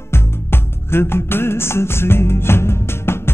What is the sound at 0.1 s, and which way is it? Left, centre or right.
Music, left.